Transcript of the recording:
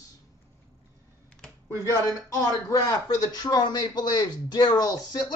We've got an autograph for the Toronto Maple Leafs, Darryl Sittler.